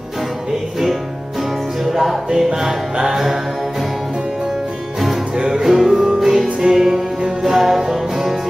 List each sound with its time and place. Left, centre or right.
2.3 s music: centre
5.4 s music: right
5.7 s music: centre